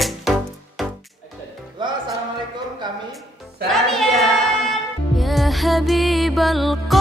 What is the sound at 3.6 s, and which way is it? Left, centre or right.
Music, centre.